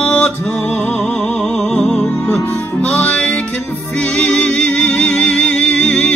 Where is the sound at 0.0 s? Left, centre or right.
Centre.